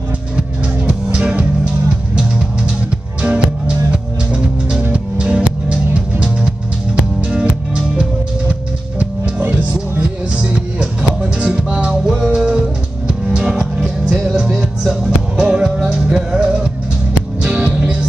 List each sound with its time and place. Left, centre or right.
0.4 s music: centre
9.4 s music: right